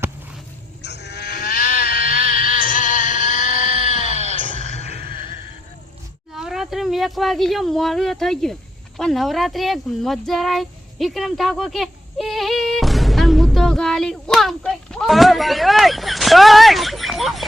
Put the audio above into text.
નવરાત્રી 1 વાગી ગયો, મોડું એ થઈ ગયું, પણ નવરાત્રી એક મજા આવી. વિક્રમ ઠાકોર કે એ હે, અને હું તો ગાલી ઓમ કઈ ઓમ.